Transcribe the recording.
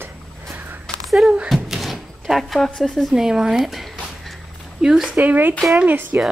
This little tack box with his name on it. You stay right there, miss ya.